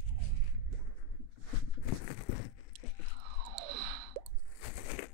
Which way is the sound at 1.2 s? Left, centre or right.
Left.